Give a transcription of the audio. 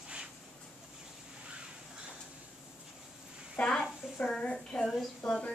Fat, fur, toes, blubber.